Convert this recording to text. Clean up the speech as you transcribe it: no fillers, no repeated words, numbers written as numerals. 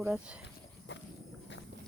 আছে।